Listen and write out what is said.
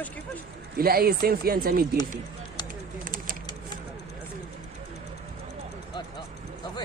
إلى أي صنف ينتمي الدلفين؟